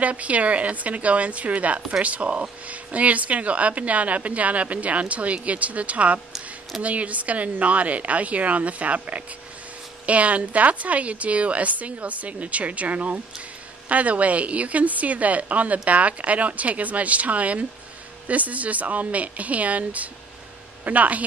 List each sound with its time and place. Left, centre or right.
0.0 s a woman's voice: right